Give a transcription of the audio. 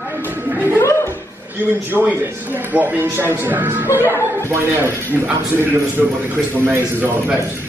You enjoyed it? What, being shouted at? Yeah. By now, you've absolutely understood what the Crystal Maze is all about.